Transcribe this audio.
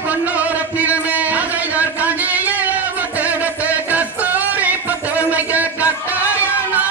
பொன்னோரத்தினமே. காஞ்சியில ஒட்டெடுத்து கஸ்தூரி பத்து வைக்க கட்டாய.